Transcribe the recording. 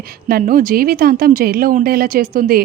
నన్ను జీవితాంతం జైల్లో ఉండేలా చేస్తుంది.